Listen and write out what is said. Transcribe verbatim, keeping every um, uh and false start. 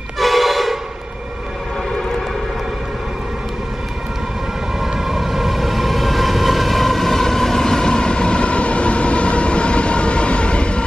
(no speech)